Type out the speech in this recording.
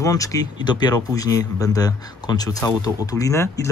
Złączki i dopiero później będę kończył całą tą otulinę. I